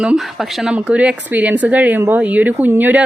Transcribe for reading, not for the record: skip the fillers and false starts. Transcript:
പക്ഷെ നമുക്കൊരു എക്സ്പീരിയൻസ് കഴിയുമ്പോൾ ഈ ഒരു കുഞ്ഞൊരു